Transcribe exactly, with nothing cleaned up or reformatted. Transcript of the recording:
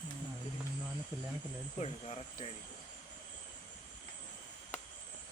അനക്കില്ല, അനക്കില്ല. Correct ആയിരിക്കും.